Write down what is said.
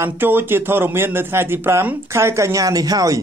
ចូលជាធរមាននៅថ្ងៃទី5ខែកញ្ញានេះហើយ។